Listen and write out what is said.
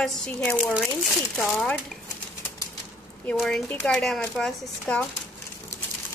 जी है warranty card, ये warranty card है हमारे पास इसका।